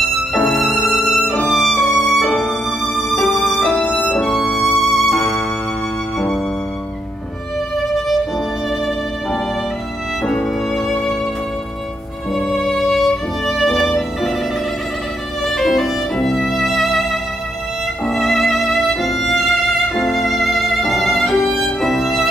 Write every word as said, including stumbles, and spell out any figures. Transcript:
(no speech)